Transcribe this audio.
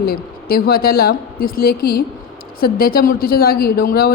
तेव्हा त्याला दिसले की सध्याच्या मूर्तीच्या जागी डोंगरावर.